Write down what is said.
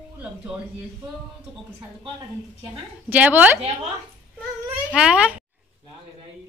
जय बोल। हाँ।